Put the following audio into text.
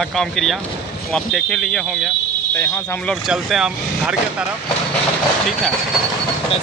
काम क्रिया वो आप देख ही लिए होंगे। तो यहाँ से हम लोग चलते हैं हम घर के तरफ, ठीक है।